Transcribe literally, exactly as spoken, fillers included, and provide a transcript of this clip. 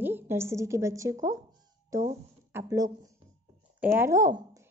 Nursery के बच्चे को। तो आप लोग तैयार हो?